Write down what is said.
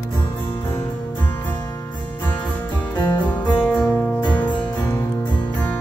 (no speech)